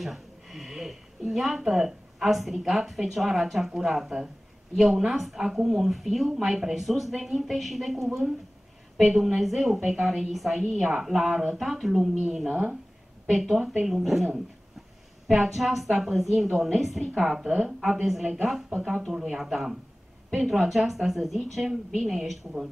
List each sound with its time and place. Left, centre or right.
0.0 s speech: centre
10.8 s a woman's voice: centre
12.4 s speech: right
13.3 s a woman's voice: centre